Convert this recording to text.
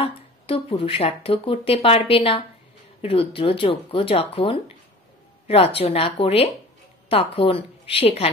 তো পুরুষার্থ করতে পারবে না। রুদ্রযজ্ঞ যখন রচনা করে তখন সেখানে।